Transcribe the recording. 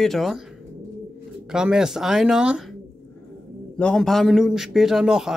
Später kam erst einer, noch ein paar Minuten später noch